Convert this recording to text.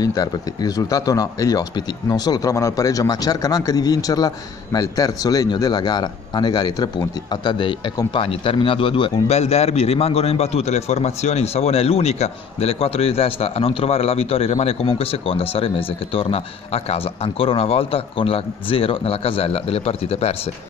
Interpreti. Il risultato no, e gli ospiti non solo trovano il pareggio ma cercano anche di vincerla, ma è il terzo legno della gara a negare i tre punti a Taddei e compagni. Termina 2-2, un bel derby, rimangono imbattute le formazioni, il Savona è l'unica delle quattro di testa a non trovare la vittoria, rimane comunque seconda, Sanremese che torna a casa ancora una volta con la 0 nella casella delle partite perse.